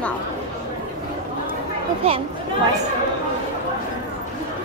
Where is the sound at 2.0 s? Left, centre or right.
Centre.